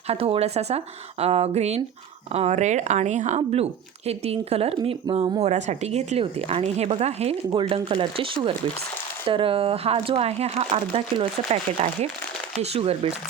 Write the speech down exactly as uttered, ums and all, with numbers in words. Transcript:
हा थोडासा असा ग्रीन, रेड आणि हा ब्लू, हे तीन कलर मी मोरासाठी घेतले होते. आणि हे बघा, हे गोल्डन कलरचे शुगर बीट्स. तर हा जो आहे हा अर्धा किलोचं पॅकेट आहे हे शुगर बीट्स.